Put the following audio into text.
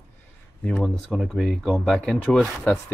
New one that's going to be going back into it. That's